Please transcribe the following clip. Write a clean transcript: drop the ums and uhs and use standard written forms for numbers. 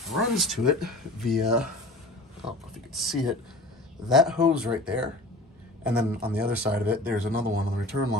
Runs to it via, I don't know if you can see it, that hose right there. And then on the other side of it, there's another one on the return line.